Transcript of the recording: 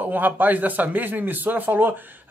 Um rapaz dessa mesma emissora falou: